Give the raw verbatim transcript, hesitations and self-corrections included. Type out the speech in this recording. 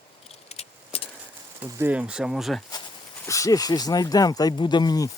Подивимося, може, ще щось знайдемо, та й буде мені.